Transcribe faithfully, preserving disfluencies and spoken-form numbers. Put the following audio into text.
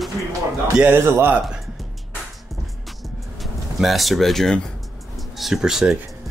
Three more down. Yeah, there's a lot. Master bedroom, super sick.